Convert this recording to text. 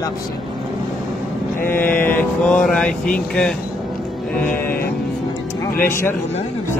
Lapse. For I think glacier.